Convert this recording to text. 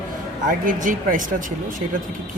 আগে যেই প্রাইসটা ছিল সেটা থেকে।